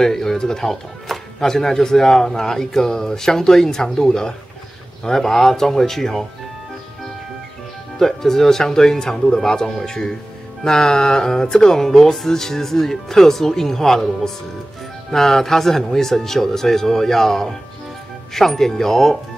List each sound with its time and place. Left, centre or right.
0.0 s speech: centre
8.0 s speech: centre